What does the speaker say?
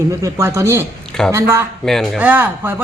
แม่เพชรปล่อยตัวนี้ ครับ แม่นบ่ แม่นครับ เออข่อย